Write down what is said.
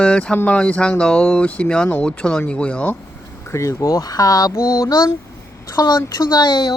3만원 이상 넣으시면 5,000원이고요. 그리고 하부는 1,000원 추가해요.